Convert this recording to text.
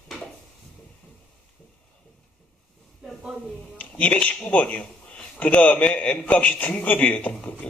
몇 번이에요? 219번이요. 그 다음에 M값이 등급이에요, 등급.